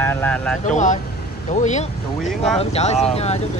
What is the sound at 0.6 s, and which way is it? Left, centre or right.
Speech, left.